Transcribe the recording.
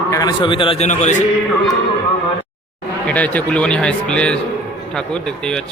এখানে ছবি তোলার জন্য করেছে। এটা হচ্ছে কুলবনি হাই স্কুলের ঠাকুর, দেখতেই পাচ্ছ।